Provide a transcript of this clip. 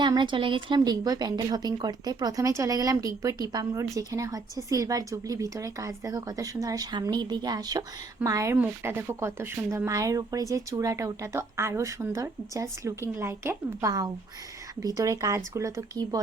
আমরা চলে গেছিলাম ডিগবয় প্যান্ডেল হপিং করতে। প্রথমে চলে গেলাম ডিগবয় টিপাম রোড, যেখানে হচ্ছে সিলভার জুবলি। ভিতরে কাজ দেখো কত সুন্দর। আর সামনে এদিকে আসো, মায়ের মুখটা দেখো কত সুন্দর। মায়ের উপরে যে চূড়াটা ওটা তো আরও সুন্দর, just looking like a wow. ভিতরে কাজগুলো তো কি।